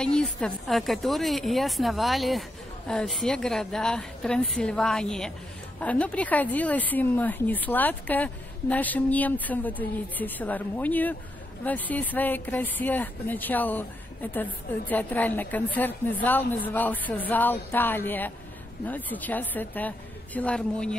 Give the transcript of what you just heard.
Колонистов, которые и основали все города Трансильвании. Но приходилось им несладко, нашим немцам. Вот вы видите филармонию во всей своей красе. Поначалу этот театрально-концертный зал назывался «Зал Талия». Но вот сейчас это филармония.